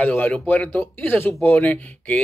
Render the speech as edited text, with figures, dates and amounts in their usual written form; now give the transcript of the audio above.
Un aeropuerto y se supone que